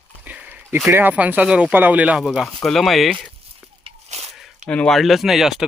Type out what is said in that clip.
इकडे हा फणसाचा रोपा लावलेला हा बघा, कलम आहे आणि वाढलंच नाही जास्त.